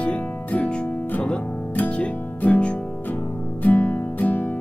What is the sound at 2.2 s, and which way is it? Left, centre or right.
Music, left.